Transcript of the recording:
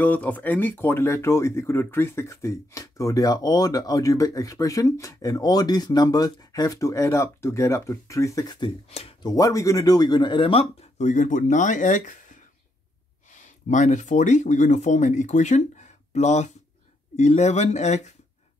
Of any quadrilateral is equal to 360. So they are all the algebraic expression, and all these numbers have to add up to get up to 360. So what we're going to do, we're going to add them up. So we're going to put 9x minus 40, we're going to form an equation, plus 11x.